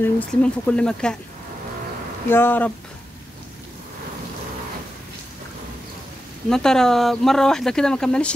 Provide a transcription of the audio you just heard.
المسلمين في كل مكان يا رب. نطرة مرة واحدة كده ما كملش.